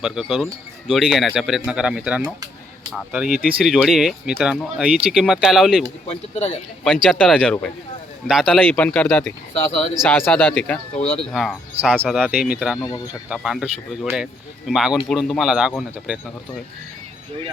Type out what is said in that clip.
संपर्क करून जोडी घेण्याचा प्रयत्न करा मित्रांनो. हा, तर ही तिसरी जोडी आहे मित्रांनो. हिची किंमत काय लावली? 75,000. 75,000 रुपये. दाताला ही पण करदाते? सहा सहा. सहा सहा दाते का? 14. हां, सहा सहा दाते मित्रांनो, बघू शकता. पांढरे शुभ्र जोडे आहेत. मी मागून पुढून तुम्हाला दाखवण्याचा प्रयत्न करतोय.